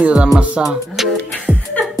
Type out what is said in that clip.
Da ammazzare.